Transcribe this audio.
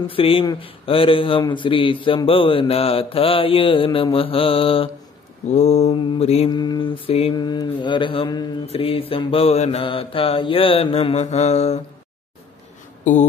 શ્રીમ અરહમ શ્રી સંભવનાથાય નમઃ. ઓમ હ્રીં શ્રીમ અરહમ શ્રી સંભવનાથાય નમઃ.